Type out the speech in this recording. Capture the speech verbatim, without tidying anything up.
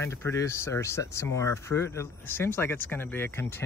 Trying to produce or set some more fruit. It seems like it's gonna be a continuous.